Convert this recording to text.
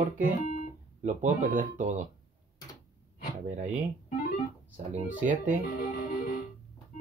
Porque lo puedo perder todo. A ver ahí. Sale un 7.